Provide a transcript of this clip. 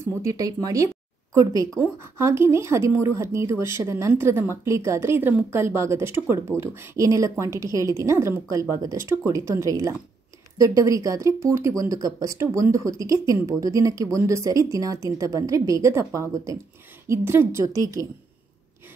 Smoothie type ಮಾಡಿ ಕೊಡಬೇಕು. ಹಾಗೆಯೇ 13-15 ವರ್ಷದ ನಂತರದ ಮಕ್ಕಳಿಗಾದರೆ ಇದರ ಮುಕ್ಕಾಲು ಭಾಗದಷ್ಟು ಕೊಡ್ಬೋದು. ಏನೆಲ್ಲ ಕ್ವಾಂಟಿಟಿ ಹೇಳಿದ್ದೀನ ಅದರ ಮುಕ್ಕಾಲು ಭಾಗದಷ್ಟು ಕೊಡಿ, ತೊಂದರೆ ಇಲ್ಲ. ದೊಡ್ಡವರಿಗಾದರೆ ಪೂರ್ತಿ ಒಂದು ಕಪ್ಪಷ್ಟು ಒಂದು ಹೊತ್ತಿಗೆ ತಿನ್ಬೋದು. ದಿನಕ್ಕೆ ಒಂದು ಸರಿ ದಿನ ತಿಂತ ಬಂದರೆ ಬೇಗ ದಪ್ಪ ಆಗುತ್ತೆ. ಇದರ ಜೊತೆಗೆ